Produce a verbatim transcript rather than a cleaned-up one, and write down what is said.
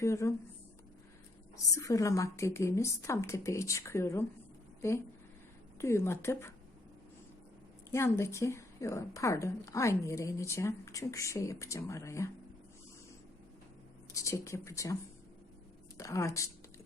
Yapıyorum. Sıfırlamak dediğimiz tam tepeye çıkıyorum ve düğüm atıp yandaki, pardon, aynı yere ineceğim. Çünkü şey yapacağım, araya çiçek yapacağım. Ağaç.